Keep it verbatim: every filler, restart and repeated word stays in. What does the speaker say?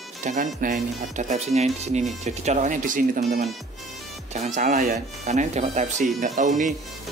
Sedangkan nah ini ada Type C-nya di sini nih. Jadi colokannya di sini teman-teman. Jangan salah ya, karena ini dapat Type C. Nggak tahu nih.